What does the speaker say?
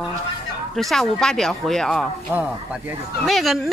这下午8点回啊。啊，8点就回。那个。